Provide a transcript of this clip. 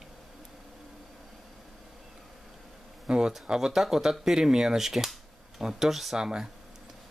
Вот. А вот так вот от переменочки. Вот то же самое.